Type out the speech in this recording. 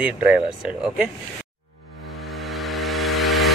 Driver side. Okay.